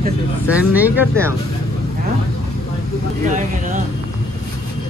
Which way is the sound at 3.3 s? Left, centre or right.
Right.